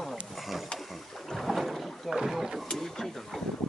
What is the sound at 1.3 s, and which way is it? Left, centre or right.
Boat, centre.